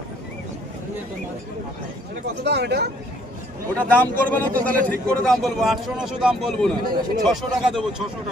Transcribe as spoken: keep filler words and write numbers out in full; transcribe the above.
ওটা দাম করবে না তো, তাহলে ঠিক করে দাম বলবো। আটশো নশো দাম বলবো না, ছশো টাকা দেবো, ছশো টাকা।